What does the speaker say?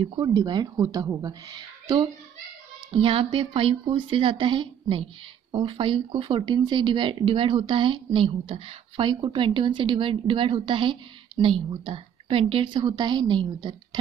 को डिवाइड होता होगा। तो यहाँ पे 5 को इससे जाता है नहीं, और 5 को 14 से डिवाइड होता है नहीं होता, 5 को 21 से डिवाइड होता है नहीं होता, 28 से होता है नहीं होता।